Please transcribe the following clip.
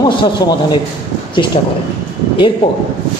সমস্যার সমাধানের চেষ্টা করেন। এরপর।